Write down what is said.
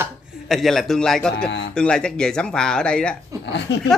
Vậy là tương lai có tương lai chắc về sắm phà ở đây đó.